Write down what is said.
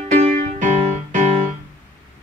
(no speech)